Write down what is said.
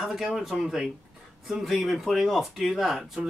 Have a go at something. Something you've been putting off, do that. Something.